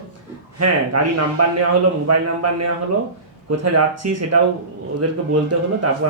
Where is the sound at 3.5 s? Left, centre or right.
Right.